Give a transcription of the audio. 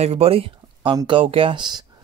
Everybody, I'm Goldgas.